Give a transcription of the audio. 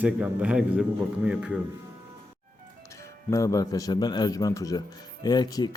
Instagram'da herkese bu bakımı yapıyorum. Merhaba arkadaşlar, ben Ercüment Hoca. Eğer ki